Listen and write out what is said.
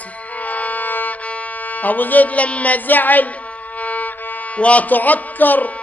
أبو زيد لما زعل وتعكر.